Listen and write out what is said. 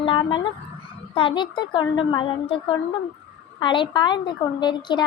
இல்லாமலும் தவித்து கொண்டும் மலர்ந்து கொண்டும் அலைபாய்ந்து கொண்டிருக்கிறார்.